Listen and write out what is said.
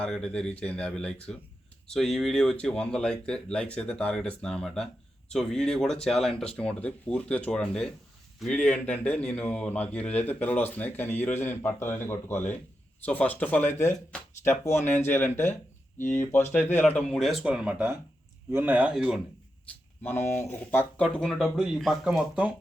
Target అయితే reach అయింది 50 likes. So ఈ వీడియో వచ్చి 100 లైక్స్ అయితే టార్గెట్ ఇస్తున్నాను అనమాట. సో వీడియో కూడా చాలా ఇంట్రెస్టింగ్ ఉంటుంది, పూర్తిగా చూడండి. వీడియో ఏంటంటే నాకు ఈరోజు అయితే పిల్లలు వస్తున్నాయి, కానీ ఈ రోజు నేను పట్టాలన్నీ కట్టుకోవాలి. So first of all అయితే స్టెప్ 1 ఏం చేయాలంటే, ఈ ఫస్ట్ అయితే ఇలాంటి 3 వేసుకోవాలన్నమాట. ఇవి ఉన్నాయా, ఇదిగోండి. మనం ఒక పక్క కట్టుకునేటప్పుడు ఈ పక్క మొత్తం